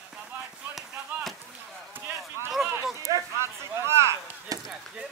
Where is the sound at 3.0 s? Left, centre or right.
Right.